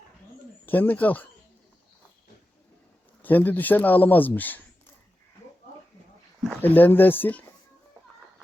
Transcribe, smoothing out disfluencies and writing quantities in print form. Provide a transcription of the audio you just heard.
Kendi kalk. Kendi düşen ağlamazmış. Ellerini de sil.